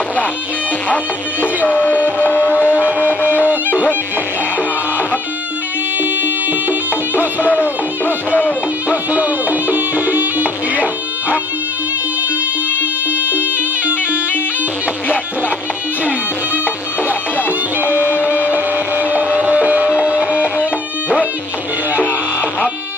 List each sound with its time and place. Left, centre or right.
0.8 s music: left
3.4 s music: right
5.9 s music: right
7.5 s music: left
8.8 s music: right
13.4 s music: right
18.5 s a sound: right
19.3 s music: right